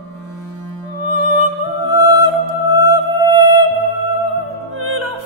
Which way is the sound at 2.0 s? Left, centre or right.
Left.